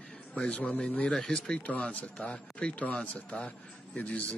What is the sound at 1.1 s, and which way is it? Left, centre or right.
Speech, centre.